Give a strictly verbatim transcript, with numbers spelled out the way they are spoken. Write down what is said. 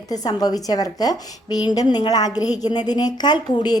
സംഭവിച്ചവർക്ക് വീണ്ടും നിങ്ങൾ ആഗ്രഹിക്കുന്നതിനേക്കാൾ കൂടിയ.